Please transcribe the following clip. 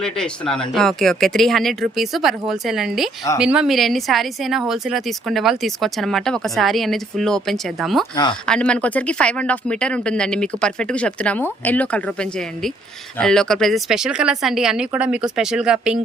రేటే ఇస్తున్నానండి. Okay, ₹300 per wholesale అండి. Minimum మీరు ఎన్ని శారీస్ అయినా హోల్సేల్ గా తీసుకునే వాళ్ళు తీసుకోవచ్చు అనమాట. ఒక శారీ అనేది ఫుల్ ఓపెన్ చేద్దాము. అండ్ మనకు వచ్చరికి 5.5 మీటర్ ఉంటుందండి. మీకు పర్ఫెక్ట్ గా చెప్తున్నాము. Yellow colour open చేయండి. Yellow colour price special colours అండి. అన్ని కూడా మీకు స్పెషల్ గా పింక్.